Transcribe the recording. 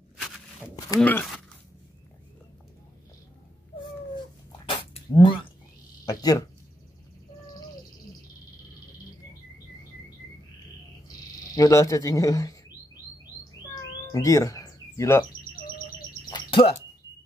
Anjir. Ini adalah cacingnya. Anjir, gila. Tuh.